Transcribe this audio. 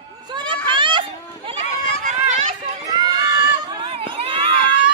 Sonu.